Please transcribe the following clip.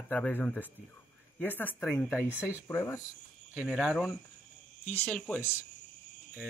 A través de un testigo. Y estas 36 pruebas generaron, dice el juez,